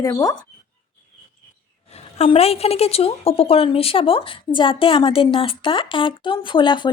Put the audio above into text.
দেব। আমরা এখানে কিছু উপকরণ মেশাবো যাতে আমাদের নাস্তা একদম ফোলা ফোলা।